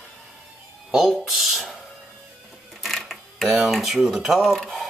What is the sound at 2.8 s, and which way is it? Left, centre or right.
Cash register, centre.